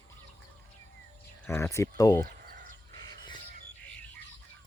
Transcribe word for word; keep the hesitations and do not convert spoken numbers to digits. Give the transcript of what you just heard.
หาสิบโต